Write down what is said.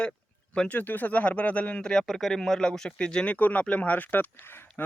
25 दिवसाचा हरभरा झाल्यानंतर या प्रकारे मर लागू शकते, जेणेकरून आपल्या महाराष्ट्रात.